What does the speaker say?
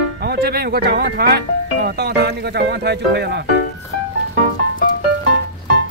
然后这边有个展望台，啊，到达那个展望台就可以了。